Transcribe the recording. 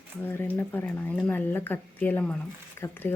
വേറെ തന്നെ പറയണം, അതിന് നല്ല കത്തിയെല്ലാം വേണം. കത്രിക.